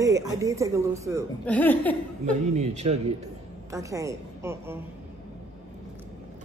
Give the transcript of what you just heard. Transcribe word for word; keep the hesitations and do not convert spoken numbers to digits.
Hey, I did take a little sip. No, you need to chug it. I can't. Mm-mm.